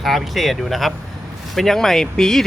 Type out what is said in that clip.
คาพิเศษอยู่นะครับ เป็นยางใหม่ปี